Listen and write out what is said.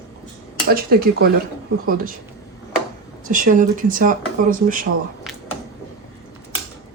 Бачите, який колір виходить? Це ще я не до кінця розмішала.